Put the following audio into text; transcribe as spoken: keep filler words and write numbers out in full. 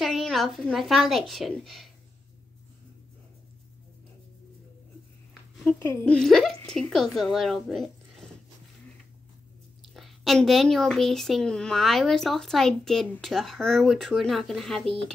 Starting off with my foundation. Okay. Tinkles a little bit. And then you'll be seeing my results I did to her, which we're not going to have a YouTube.